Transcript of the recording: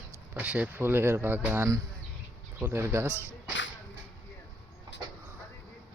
পাশে ফুলের বাগান, ফুলের গাছ।